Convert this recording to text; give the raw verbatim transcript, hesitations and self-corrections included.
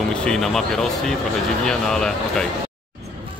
Umieścili na mapie Rosji, trochę dziwnie, no ale okej.